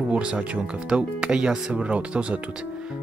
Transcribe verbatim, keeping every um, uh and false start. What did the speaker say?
ቦርሳቸውን ከፍተው ቀይ አስር ብር አውጥተው ሰጡት።